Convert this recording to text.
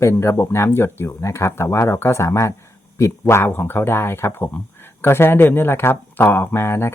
เป็นระบบน้ำหยดอยู่นะครับ แต่ว่าเราก็สามารถปิดวาล์วของเขาได้ครับผมก็ใช้อันเดิมนี่แหละครับ ต่อออกมานะ